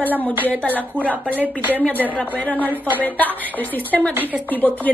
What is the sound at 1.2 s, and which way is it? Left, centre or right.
Speech, right.